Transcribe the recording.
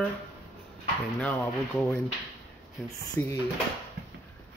And now I will go in and see.